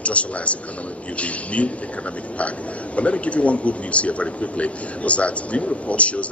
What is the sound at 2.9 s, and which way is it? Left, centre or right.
A man's voice, left.